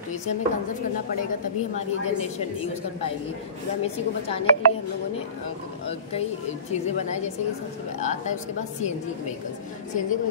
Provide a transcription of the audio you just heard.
तो इसे हमें कंजर्व करना पड़ेगा, तभी हमारी जनरेशन यूज़ कर पाएगी। तो हम इसी को बचाने के लिए हम लोगों ने कई चीज़ें बनाई, जैसे कि सबसे आता है उसके बाद CNG vehicles. CNG।